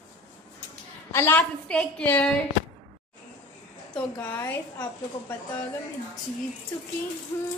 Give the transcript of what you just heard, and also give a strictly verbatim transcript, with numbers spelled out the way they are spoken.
अल्लाह हाफिज़, take care. तो guys, आप लोगों को पता होगा मैं जीत चुकी हूँ।